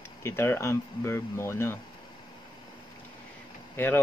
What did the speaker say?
Guitar Amp Verve Mono. Pero